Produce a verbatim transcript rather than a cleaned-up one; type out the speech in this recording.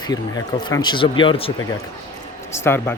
Firmy, jako franczyzobiorcy, tak jak Starbucks.